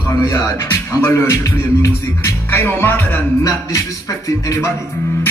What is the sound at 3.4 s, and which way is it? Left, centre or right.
Speech, left.